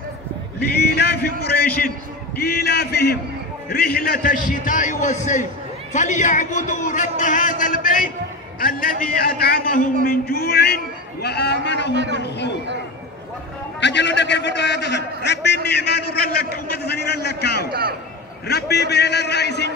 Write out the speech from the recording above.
لإيلاف قريش إيلافهم رحلة الشتاء والصيف فليعبدوا رب هذا البيت الذي أطعمهم من جوع وآمنهم من خوف. Qajeeloo dhaggeeffadhu ayata kana. Rabbiin ni'imaa nurra lakka ummata sanii irra lakkaa'u. Rabbii beelarraa isin.